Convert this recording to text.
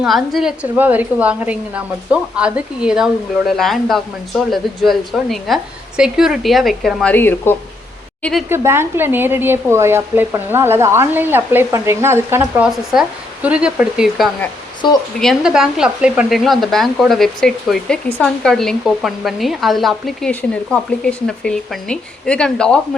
5 லட்ச ரூபா வரைக்கும் வாங்குறீங்கன்னா மட்டும் அதுக்கு ஏதாவது உங்களோட லேண்ட் டாக்குமெண்ட்ஸோ அல்லது ஜுவல்ஸோ நீங்கள் செக்யூரிட்டியாக வைக்கிற மாதிரி இருக்கும். இதற்கு பேங்க்கில் நேரடியாக போய் அப்ளை பண்ணலாம், அல்லது ஆன்லைனில் அப்ளை பண்ணுறீங்கன்னா அதுக்கான ப்ராசஸை துரிதப்படுத்தியிருக்காங்க. ஸோ எந்த பேங்க்கில் அப்ளை பண்ணுறீங்களோ அந்த பேங்க்கோட வெப்சைட் போயிட்டு கிசான் card link open பண்ணி அதில் அப்ளிகேஷன் இருக்கும். அப்ளிகேஷனை ஃபில் பண்ணி இதுக்கான டாக்குமெண்ட்.